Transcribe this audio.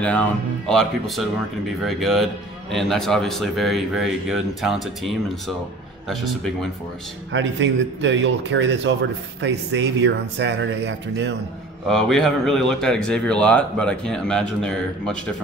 Down. A lot of people said we weren't going to be very good, and that's obviously a very, very good and talented team, and so that's just a big win for us. How do you think that you'll carry this over to face Xavier on Saturday afternoon? We haven't really looked at Xavier a lot, but I can't imagine they're much different.